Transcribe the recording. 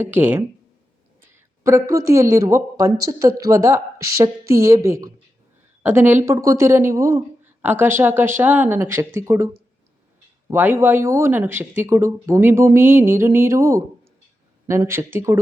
ಅದಕ್ಕೆ ಪ್ರಕೃತಿಯಲ್ಲಿರುವ ಪಂಚತತ್ವದ ಶಕ್ತಿಯೇ ಬೇಕು. ಅದನ್ನು ಎಲ್ಲಿ ಪಡ್ಕೋತೀರ ನೀವು? ಆಕಾಶ ಆಕಾಶ ನನಗೆ ಶಕ್ತಿ ಕೊಡು, ವಾಯು ವಾಯು ನನಗೆ ಶಕ್ತಿ ಕೊಡು, ಭೂಮಿ ಭೂಮಿ, ನೀರು ನೀರು ನನಗೆ ಶಕ್ತಿ ಕೊಡು.